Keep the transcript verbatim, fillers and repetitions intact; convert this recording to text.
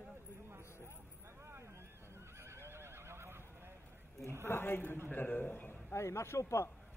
Et pareil que tout à l'heure. Allez, marche au pas.